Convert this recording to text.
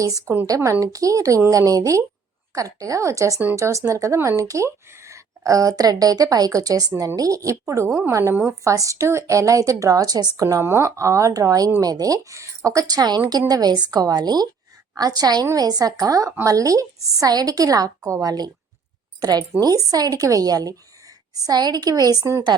తీసుకుంటే మనకి రింగ్ అనేది కరెక్ట్గా వచ్చేస్తుంది. చూస్తున్నారు కదా, మనకి థ్రెడ్ అయితే పైకి వచ్చేసిందండి. ఇప్పుడు మనము ఫస్ట్ ఎలా అయితే డ్రా చేసుకున్నామో ఆ డ్రాయింగ్ మీదే ఒక చైన్ కింద వేసుకోవాలి. ఆ చైన్ వేసాక మళ్ళీ సైడ్కి లాక్కోవాలి, థ్రెడ్ని సైడ్కి వేయాలి. సైడ్కి వేసిన తర్వాత.